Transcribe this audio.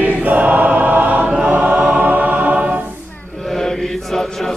Lewica.